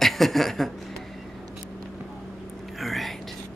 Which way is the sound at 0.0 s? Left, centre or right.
Centre.